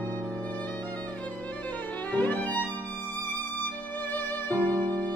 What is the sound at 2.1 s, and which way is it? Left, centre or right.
Violin, left.